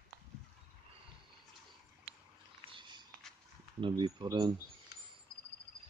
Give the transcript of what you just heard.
Going to be put in.